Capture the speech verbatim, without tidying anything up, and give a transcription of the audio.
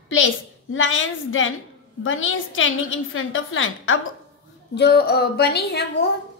Place, lion's den. Bunny standing in front of lion. अब जो बनी है वो।